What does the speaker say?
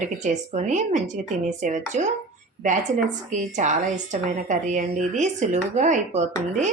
చేసుకొని మంచిగా తినేసేయచ్చు. బ్యాచిలర్స్కి చాలా ఇష్టమైన కర్రీ అండి ఇది. సులువుగా అయిపోతుంది.